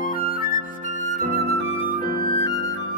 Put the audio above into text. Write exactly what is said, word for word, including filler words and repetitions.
(no speech)